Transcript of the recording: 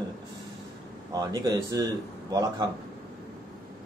啊，那个也是瓦拉康。